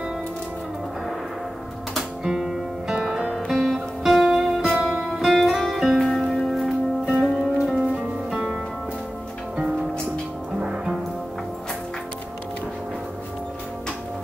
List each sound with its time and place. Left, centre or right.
2.2 s music: centre
3.3 s music: centre
10.6 s music: centre